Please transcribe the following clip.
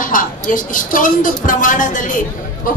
ಇಷ್ಟೊಂದು ಪ್ರಮಾಣದಲ್ಲಿ.